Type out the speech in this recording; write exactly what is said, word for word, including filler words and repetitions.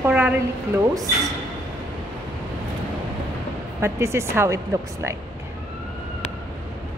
Temporarily closed. But this is how it looks like.